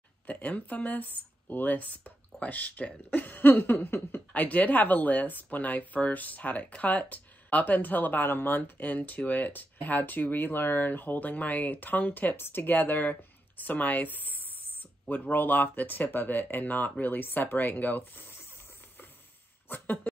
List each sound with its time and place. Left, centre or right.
0.3 s speech: left
4.3 s speech: left
19.7 s speech: left